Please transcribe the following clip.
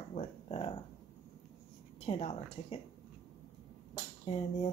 With the $10 ticket. And the